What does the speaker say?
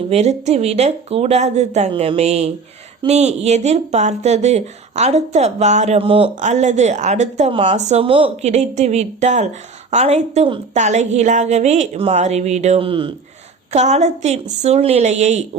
வெறுத்துவிடக் கூடாது தங்கமே. நீ எதிர்பார்த்தது அடுத்த வாரமோ அல்லது அடுத்த மாசமோ கிடைத்துவிட்டால் அனைத்தும் தலைகீழாகவே மாறிவிடும். காலத்தின் சூழ்நிலையை.